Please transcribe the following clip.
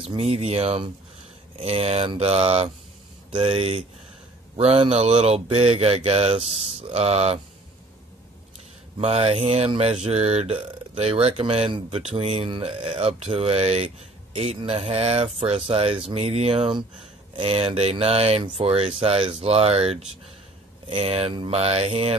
Medium, and they run a little big, I guess. My hand measured, they recommend between up to a 8.5 for a size medium and a 9 for a size large, and my hand